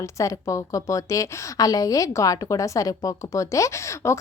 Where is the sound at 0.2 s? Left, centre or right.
Left.